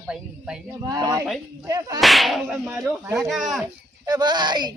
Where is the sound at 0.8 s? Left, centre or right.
Right.